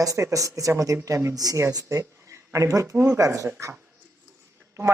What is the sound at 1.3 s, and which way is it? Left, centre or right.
Speech, right.